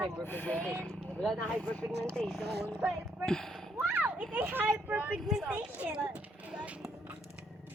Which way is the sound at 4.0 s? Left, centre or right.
Right.